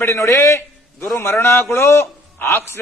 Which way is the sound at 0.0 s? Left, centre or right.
Left.